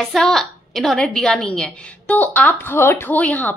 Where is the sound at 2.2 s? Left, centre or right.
Left.